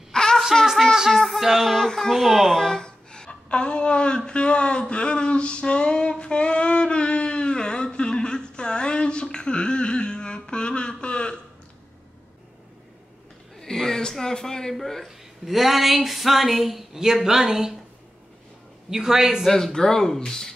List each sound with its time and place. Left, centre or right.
0.1 s a sound: centre
1.1 s music: centre
1.9 s a woman's voice: centre
4.3 s a sound: left
13.6 s chuckle: centre
14.8 s speech: centre
18.9 s a man's voice: centre
19.4 s speech: centre